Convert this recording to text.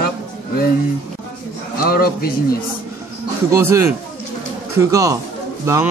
Went out of business. 그것은 그가.